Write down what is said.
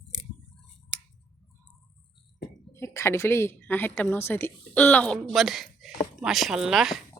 হাডি ফেলি, আঁই হাইট্টাম ন চাইদি। আল্লাহু আকবার। মাশাআল্লাহ।